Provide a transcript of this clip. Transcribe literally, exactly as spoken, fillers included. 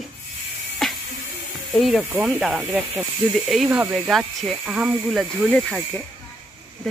এইরকম দাঁড়ান একটা, যদি এইভাবে গাছে আমগুলা ঝুলে থাকে।